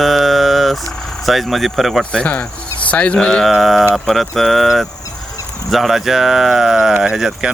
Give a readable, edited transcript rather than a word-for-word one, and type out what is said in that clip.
साईजमध्ये फरक वाटतंय. साईज म्हणजे परत झाडाच्या ह्याच्यात.